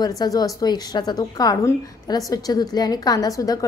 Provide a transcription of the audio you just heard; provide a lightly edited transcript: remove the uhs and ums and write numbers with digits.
वरचा जो असतो एक्स्ट्राचा तो काढून त्याला स्वच्छ धुतले आणि कांदासुद्धा.